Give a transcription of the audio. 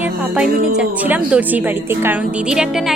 আর পাপাই মিলে যাচ্ছিলাম দর্জির বাড়িতে, কারণ দিদির একটা।